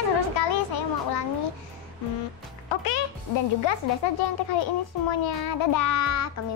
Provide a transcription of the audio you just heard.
Seru sekali, saya mau ulangi. Oke, dan juga sudah saja untuk hari ini semuanya. Dadah. Kami.